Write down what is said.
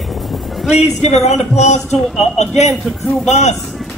Please give a round of applause to again to Crew Bus.